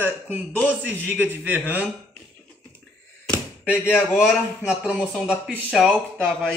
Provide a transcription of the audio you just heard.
Com 12 GB de VRAM. Peguei agora na promoção da Pichau, que tava aí.